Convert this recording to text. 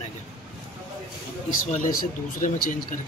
अब इस वाले से दूसरे में चेंज करके।